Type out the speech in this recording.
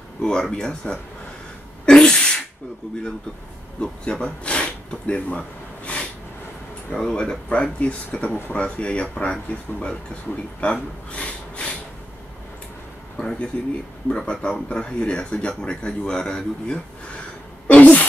Luar biasa. Kalau gue bilang untuk siapa? Untuk Denmark. Lalu ada Prancis ketemu Kroasia, ya Prancis kembali kesulitan. Prancis ini berapa tahun terakhir ya sejak mereka juara dunia.